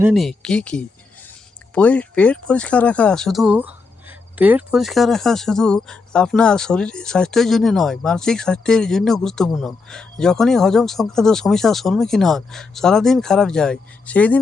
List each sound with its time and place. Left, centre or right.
0.0 s speech: centre